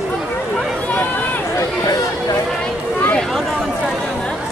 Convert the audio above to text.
Okay, I'll go and start doing that.